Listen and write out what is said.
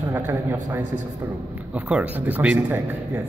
Academy of Sciences of Peru. Of course. And the Concytec, yes.